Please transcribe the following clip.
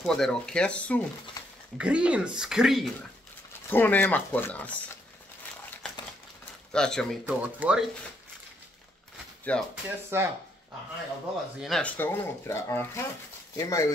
Podero kesu. Green screen. To nema kod nas. Sad ćemo mi to otvoriti. Ćao, kesa. Aha, jel dolazi nešto unutra? Aha. Imaju.